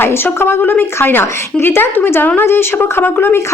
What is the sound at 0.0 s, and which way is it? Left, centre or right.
Speech, left.